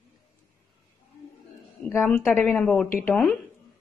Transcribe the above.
Come தடவி நம்ம ஒட்டிட்டோம்.